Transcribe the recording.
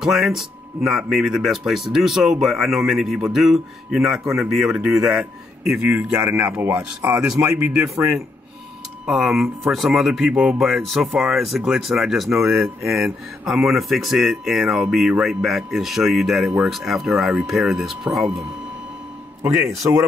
Clients, not maybe the best place to do so, but I know many people do. You're not going to be able to do that if you got an Apple Watch. This might be different for some other people, but so far it's a glitch that I just noted, and I'm going to fix it, and I'll be right back and show you that it works after I repair this problem. Okay, so what